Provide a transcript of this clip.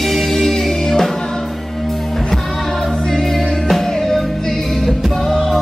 The house is empty.